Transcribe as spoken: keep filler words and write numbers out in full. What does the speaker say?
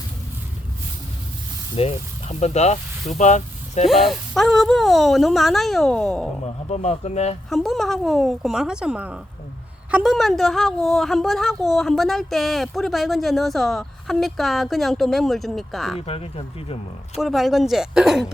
네, 한 번 더, 두 번, 세 번. 아유, 여보, 너무 많아요. 잠깐만, 한 번만 끝내. 한 번만 하고 그만하자 마. 한 번만 더 하고, 한 번 하고, 한 번 할 때 뿌리 발근제 넣어서 합니까? 그냥 또 맹물 줍니까? 뿌리 발견 좀 주죠 뭐. 뿌리 발근제.